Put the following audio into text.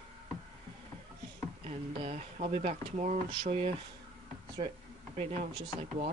And I'll be back tomorrow to show you. So right now it's just like water.